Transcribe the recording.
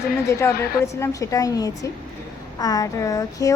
জন্য যেটা অর্ডার করেছিলাম সেটাই নিয়েছি। আর খেয়েও।